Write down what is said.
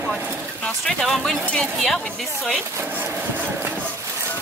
Now straight away I'm going to fill here with this soil.